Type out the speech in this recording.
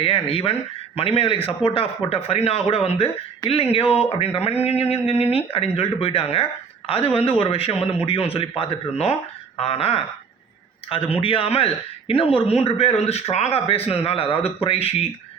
ஏன் ஈவன் மணிமேகலைக்கு சப்போர்ட்டாக போட்ட ஃபரினா கூட வந்து இல்லைங்கயோ அப்படின்ற மாதிரி அப்படின்னு சொல்லிட்டு போயிட்டாங்க. அது வந்து ஒரு விஷயம் வந்து முடியும்னு சொல்லி பார்த்துட்டு இருந்தோம். ஆனால் அது முடியாமல் இன்னும் ஒரு 3 பேர் வந்து ஸ்ட்ராங்காக பேசுனதுனால, அதாவது குறைஷி,